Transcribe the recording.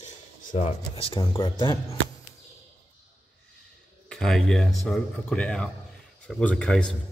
So let's go and grab that. Okay, yeah, so I've got it out. So it was a case of